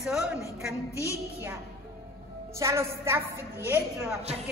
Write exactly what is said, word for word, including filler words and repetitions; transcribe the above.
Canticchia, c'ha lo staff dietro.